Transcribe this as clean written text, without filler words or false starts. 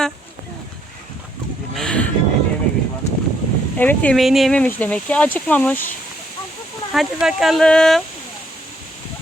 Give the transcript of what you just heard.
Yemeğini yememiş bak. Evet, yemeğini yememiş demek ki acıkmamış. Hadi bakalım.